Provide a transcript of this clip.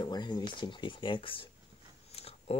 Want to be sneak peek next.